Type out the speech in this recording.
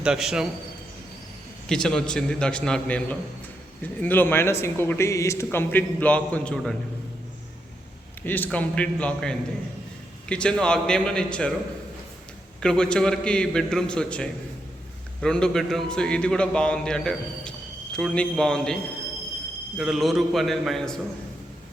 దక్షిణం కిచెన్ వచ్చింది దక్షిణాగ్నేయంలో. ఇందులో మైనస్ ఇంకొకటి, east complete black ఉంది చూడండి. East complete black అయింది. కిచెన్ ఆగ్నేయంలోనే ఇచ్చారు. ఇక్కడికి వచ్చేవరకు బెడ్రూమ్స్ వచ్చాయి, రెండు బెడ్రూమ్స్. ఇది కూడా బాగుంది, అంటే చూడనీకి బాగుంది. ఇక్కడ లో రూప్ అనేది మైనస్.